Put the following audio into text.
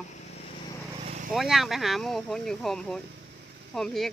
โอ้ ย่างไปหาหมู่พุ้น อยู่โฮมพุ้น โฮมพี